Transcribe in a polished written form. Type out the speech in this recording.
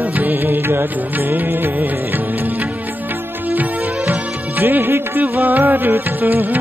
में याद में जे एक बार।